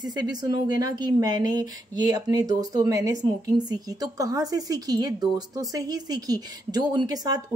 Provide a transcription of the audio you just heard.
किसी से भी सुनोगे ना कि मैंने ये अपने दोस्तों मैंने स्मोकिंग सीखी, तो कहाँ से सीखी? ये दोस्तों से ही सीखी, जो उनके साथ।